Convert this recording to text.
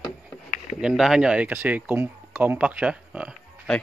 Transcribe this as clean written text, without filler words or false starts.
Gandahan niya ay kasi compact siya. Ay.